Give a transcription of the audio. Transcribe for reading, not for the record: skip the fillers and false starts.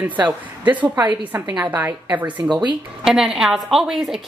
And so this will probably be something I buy every single week. And then as always, a